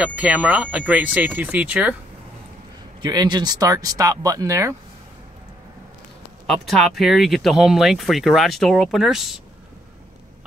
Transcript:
Up camera, a great safety feature. Your engine start stop button there. Up top here, you get the HomeLink for your garage door openers.